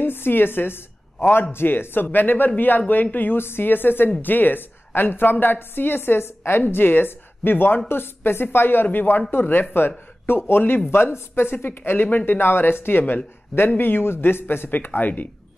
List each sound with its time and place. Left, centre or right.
0.0 s a woman's voice: left
14.9 s speech: left